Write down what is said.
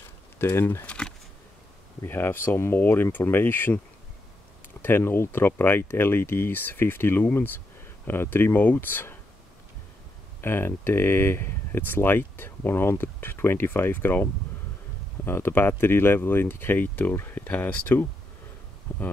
Then we have some more information. 10 ultra bright LEDs, 50 lumens, 3 modes, and it's light, 125 gram. The battery level indicator it has two.